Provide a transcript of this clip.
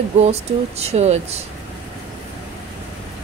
Goes to church.